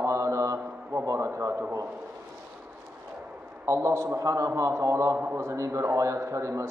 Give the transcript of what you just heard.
Taala va barakatuhu. Alloh subhanahu va taolo o'zining bir oyat.